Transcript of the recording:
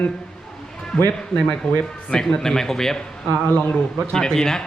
เวฟในไมโครเวฟ ใน 10นาที ในไมโครเวฟ เอาลองดูรสชาติ กี่นาทีนะ